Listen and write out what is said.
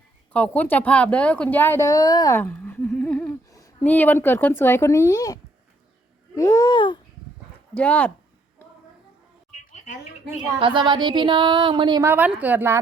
ขอบคุณเจ้าภาพเด้อคุณยายเด้อ นี่วันเกิดคนสวยคนนี้ ยอด สวัสดีพี่น้องมื้อนี้มาวันเกิดหลาน